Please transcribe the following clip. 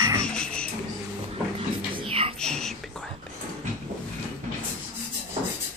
Shh, be quiet.